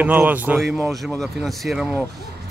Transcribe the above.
Novac, koji možemo da finansiramo.